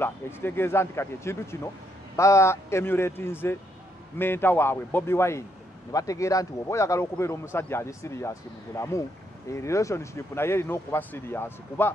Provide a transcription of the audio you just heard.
Ekitegeeza nti kati ekintu kino ba emulatinze mentor waabwe Bobi Wine, ne bategeera nti oba oyagala okubeera omusajja ali serious mu bulamu, relationship naye erina okuba serious kuba.